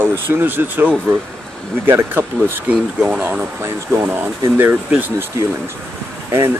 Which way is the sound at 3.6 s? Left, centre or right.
Right.